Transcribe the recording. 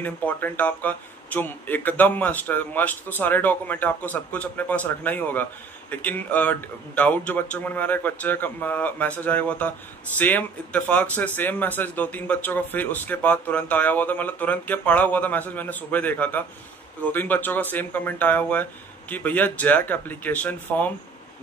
Important आपका जो एकदम मस्ट है, मस्ट तो सारे डॉक्यूमेंट है, आपको सब कुछ अपने पास रखना ही होगा। लेकिन डाउट जो बच्चों के मन में आ रहा है, एक बच्चे का मैसेज आया हुआ था, सेम इत्तेफाक से सेम मैसेज 2-3 बच्चों का फिर उसके बाद तुरंत आया हुआ था, मतलब तुरंत क्या पड़ा हुआ था मैसेज, मैंने सुबह देखा था, तो 2-3 बच्चों का सेम कमेंट आया हुआ है कि भैया Jack application form.